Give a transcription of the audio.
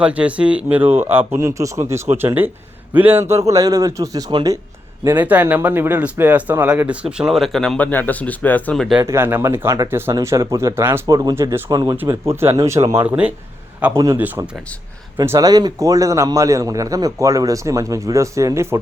Call చేసి మీరు ఆ పుంజును చూసుకొని తీసుకోవచ్చండి. వీలైనంత వరకు లైవ్లో వెళ్ళి చూసి తీసుకోండి. నేనైతే ఆయన నెంబర్ని వీడియో డిస్ప్లే చేస్తాను. అలాగే డిస్క్రిప్షన్లో వారి యొక్క నెంబర్ని, అడ్రస్ డిస్ప్లే చేస్తాను. మీరు డైరెక్ట్గా ఆ నెంబర్ని కాంటాక్ట్ చేస్తాను. అన్ని విషయాలు పూర్తిగా ట్రాన్స్పోర్ట్ గురించి, డిస్కౌంట్ గురించి మీరు పూర్తిగా అన్ని విషయాలు మాట్లాడుకుని ఆ పుంజును తీసుకోండి ఫ్రెండ్స్. అలాగే మీకు కోల్డ్ ఏదైనా అమ్మాలి అనుకుంటే కనుక మీకు కోల్డ్ వీడియోస్ని మంచి మంచి వీడియోస్ చేయండి.